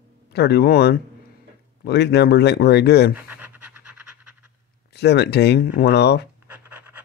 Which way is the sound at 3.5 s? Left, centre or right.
Right.